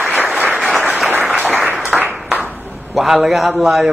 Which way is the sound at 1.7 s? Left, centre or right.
Right.